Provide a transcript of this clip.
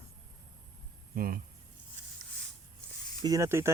Pwede na to.